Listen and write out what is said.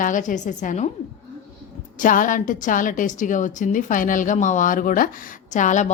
లాగా చేసేసాను. చాలా అంటే చాలా టేస్టీగా వచ్చింది. ఫైనల్గా మా వారు కూడా చాలా.